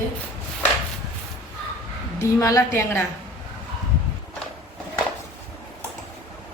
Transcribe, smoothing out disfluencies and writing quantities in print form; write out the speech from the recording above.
ডিমালা ট্যাংরা।